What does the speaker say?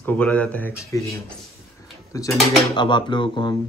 को बोला जाता है एक्सपीरियंस। तो चलिए अब आप लोगों को हम।